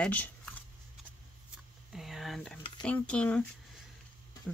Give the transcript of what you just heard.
Edge. And I'm thinking